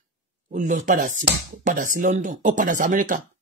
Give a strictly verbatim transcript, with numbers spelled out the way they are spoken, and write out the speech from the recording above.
Ó lọ padà sí padà sí London, ó padà sí America.